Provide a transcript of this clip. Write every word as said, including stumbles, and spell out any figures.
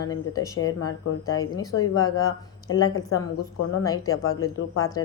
ನಿಮ್ಮ ಜೊತೆ ಶೇರ್ ಮಾಡ್ಕೊಳ್ತಾ ಇದ್ದೀನಿ. ಸೊ ಇವಾಗ ಎಲ್ಲ ಕೆಲಸ ಮುಗಿಸ್ಕೊಂಡು ನೈಟ್ ಯಾವಾಗಲಿದ್ರು ಪಾತ್ರೆ.